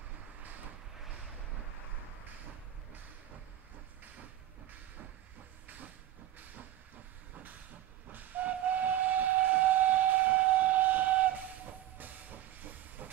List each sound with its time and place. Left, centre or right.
8.1 s train: right
12.0 s hiss: right